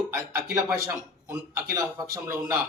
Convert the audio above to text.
అఖిలపక్షంలో ఉన్న.